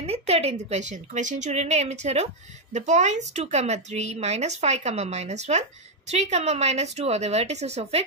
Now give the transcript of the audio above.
13th question. Question చూడండి ఏమిచ్చారు. The points 2, 3, -5, -1, 3, -2 are the vertices of a